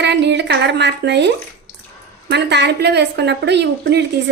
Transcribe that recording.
నీళ్ళు కలర్ మారుతున్నాయి. మనం తాలింపులో వేసుకున్నప్పుడు ఈ ఉప్పు నీళ్ళు.